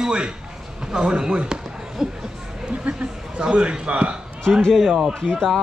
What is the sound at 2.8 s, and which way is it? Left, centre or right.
A man's voice, right.